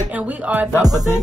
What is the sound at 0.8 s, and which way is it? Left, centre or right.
Music, right.